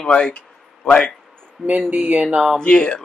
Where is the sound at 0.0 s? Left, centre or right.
Centre.